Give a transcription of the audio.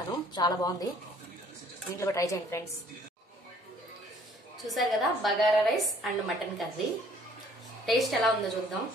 చాలా బాగుంది, ఇంట్లో ట్రై చేయండి ఫ్రెండ్స్. చూసారు కదా bagara rice and mutton curry taste ఎలా ఉందో చూద్దాం.